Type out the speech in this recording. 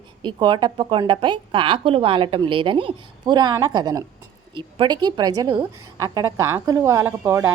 ఈ కోటప్ప కొండపై కాకులు వాలటం లేదని పురాణ కథనం. ఇప్పటికీ ప్రజలు అక్కడ కాకులు వాలకపోవడానికి.